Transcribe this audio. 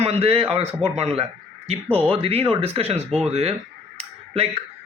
வந்து அவருக்கு சப்போர்ட் பண்ணல. இப்போது திடீர்னு ஒரு டிஸ்கஷன்ஸ் போகுது, லைக்.